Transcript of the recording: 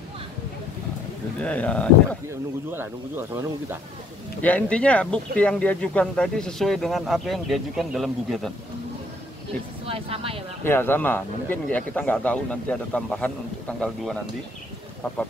Jadi ya nunggu juga lah, nunggu juga, sama nunggu kita. Ya intinya bukti yang diajukan tadi sesuai dengan apa yang diajukan dalam gugatan. Jadi sesuai sama ya Bang? Ya sama, mungkin ya kita nggak tahu nanti ada tambahan untuk tanggal 2 nanti. Apakah